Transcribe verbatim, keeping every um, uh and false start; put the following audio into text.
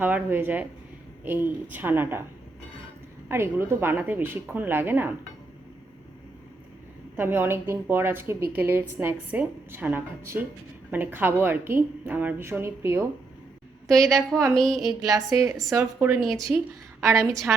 খাবার হয়ে যায় এই ছানাটা। আর এগুলো তো বানাতে বেশিক্ষণ লাগে না। তো আমি অনেক দিন পর আজকে বিকেলের স্ন্যাক্সে ছানা খাচ্ছি, মানে খাবো আর কি, আমার ভীষণই প্রিয়। তো এই দেখো আমি এই গ্লাসে সার্ভ করে নিয়েছি। আর আমি ছানা।